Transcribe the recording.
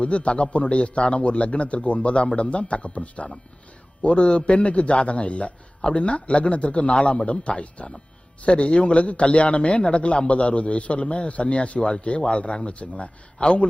இது தகப்பனுடைய ஸ்தானம். ஒரு லக்னத்திற்கு 9ஆம் இடம் தான் தகப்பன் ஸ்தானம். ஒரு பெண்ணுக்கு ஜாதகம் இல்லை அப்படின்னா லக்னத்திற்கு 4ஆம் இடம் தாய் ஸ்தானம். சரி, இவங்களுக்கு கல்யாணமே நடக்கல, 50-60 வயசு வரலுமே சன்னியாசி வாழ்க்கையை வாழ்றாங்கன்னு வச்சுங்களேன். அவங்களுக்கு.